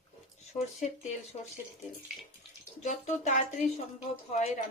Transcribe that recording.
সর্ষের তেল, সর্ষের তেল যত তাড়াতাড়ি সম্ভব হয়।